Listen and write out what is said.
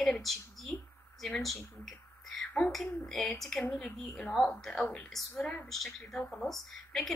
كده بتشديه زي ما أنتم شايفين كده. ممكن تكملي بيه العقد أو الاسورة بالشكل ده وخلاص، لكن.